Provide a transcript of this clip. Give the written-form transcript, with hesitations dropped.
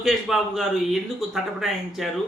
లోకేష్ బాబు గారు ఎందుకు తటపటాయించారు?